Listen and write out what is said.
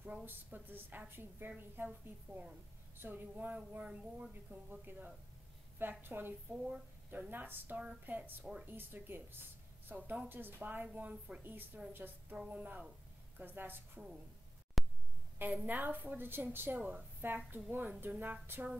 Gross, but this is actually very healthy for them. So if you want to learn more, you can look it up. Fact 24, they're not starter pets or Easter gifts. So don't just buy one for Easter and just throw them out, because that's cruel. And now for the chinchilla. Fact 1, they're nocturnal.